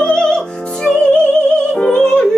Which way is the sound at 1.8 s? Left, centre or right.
Centre.